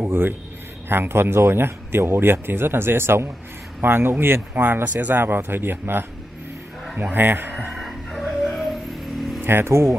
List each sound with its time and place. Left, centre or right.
0.0 s a sound: right
0.8 s speech: right
7.5 s music: centre
9.4 s speech: right